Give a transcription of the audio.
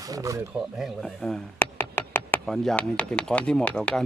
มันบ่ได้เคาะแห้งปานใด ค้อนยางนี่จะเป็นค้อนที่เหมาะกับการ